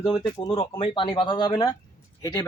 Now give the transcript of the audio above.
জমিতে কোনো রকমেই পানি বাঁধা যাবে না, হেঁটে।